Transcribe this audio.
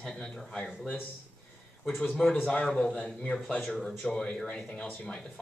Contentment or higher bliss, which was more desirable than mere pleasure or joy or anything else you might define.